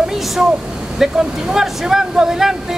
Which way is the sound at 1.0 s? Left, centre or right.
Centre.